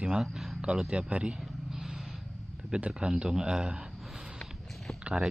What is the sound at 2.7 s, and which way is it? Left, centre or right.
Speech, centre.